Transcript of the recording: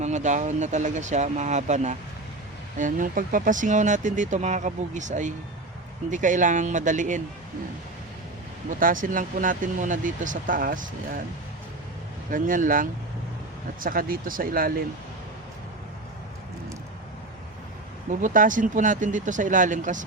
Mga dahon na talaga siya, mahaba na. Ayan, yung pagpapasingaw natin dito mga kabugis ay hindi kailangang madaliin. Ayan. Butasin lang po natin muna dito sa taas. Ayan. Ganyan lang. At saka dito sa ilalim. Ayan. Bubutasin po natin dito sa ilalim kasi